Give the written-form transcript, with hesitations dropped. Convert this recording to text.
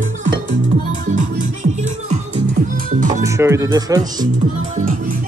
To show you the difference.